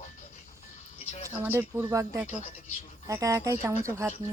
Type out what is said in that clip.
আমাদের পূর্বাক দেখো একা একাই চামচে ভাত।